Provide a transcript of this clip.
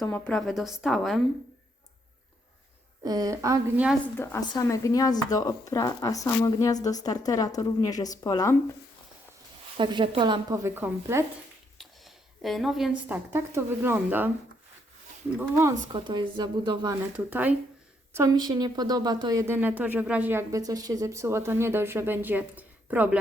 Tą oprawę dostałem. A samo gniazdo startera to również jest Polamp. Także polampowy komplet. No więc tak to wygląda. Bo wąsko to jest zabudowane tutaj. Co mi się nie podoba, to jedyne to, że w razie jakby coś się zepsuło, to nie dość, że będzie problem.